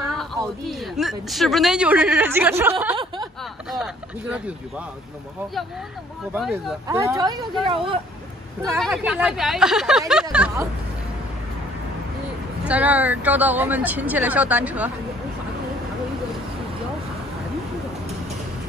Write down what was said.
奥迪，那是不是那就是这几个车？啊，你给他定居吧，弄不好。要不我弄不好。过半辈子。哎，找一个给让我，还可以来边一个。在这儿找到我们亲戚的小单车。